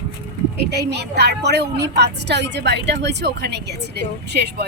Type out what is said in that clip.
এটাই মেন। তারপরে উনি 5টা ওই যে বাড়িটা হয়েছে ওখানে গিয়েছিলেন শেষ বয়সে।